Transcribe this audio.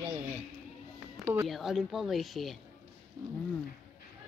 Arupa Baishya.